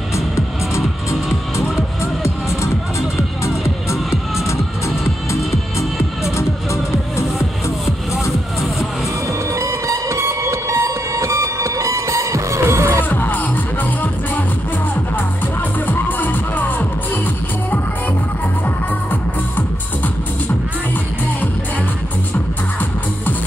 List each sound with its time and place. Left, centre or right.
3.4 s music: left
9.5 s music: right
13.1 s music: left
15.9 s music: left